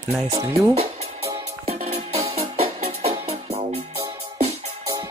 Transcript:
Nice view.